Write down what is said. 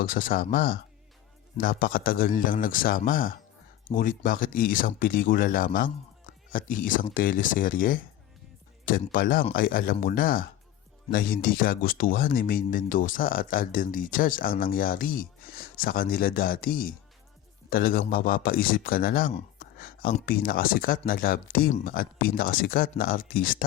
Pagsasama. Napakatagal nilang nagsama. Ngunit bakit iisang pelikula lamang at iisang teleserye? Diyan pa lang ay alam mo na na hindi kagustuhan ni Maine Mendoza at Alden Richards ang nangyari sa kanila dati. Talagang mapapaisip ka na lang, ang pinakasikat na love team at pinakasikat na artista.